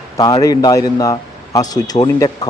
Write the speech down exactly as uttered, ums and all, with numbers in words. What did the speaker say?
താഴെയുണ്ടായിരുന്ന ആ സുജോണിന്റെ.